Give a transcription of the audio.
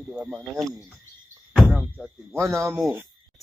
Door, man, I mean. Wrong chatting. One arm move.